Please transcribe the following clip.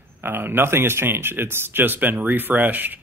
Nothing has changed. It's just been refreshed.